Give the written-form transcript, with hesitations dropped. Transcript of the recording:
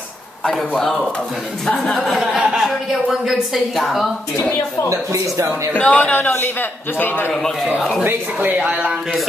I know who I Oh, I'm gonna. Okay, you only get one go to say who you are. Give me a fault. No, please don't. No, leave it. Just leave it. Okay. Basically, I landed.